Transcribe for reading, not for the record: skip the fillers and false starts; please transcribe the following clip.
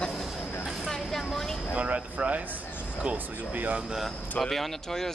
Fries Zamboni. You want to ride the Fry's? Cool, so you'll be on the Toyota? I'll be on the Toyota.